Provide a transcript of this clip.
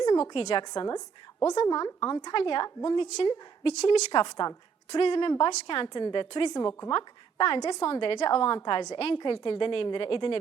Okuyacaksanız o zaman Antalya bunun için biçilmiş kaftan. Turizmin başkentinde turizm okumak bence son derece avantajlı. En kaliteli deneyimleri.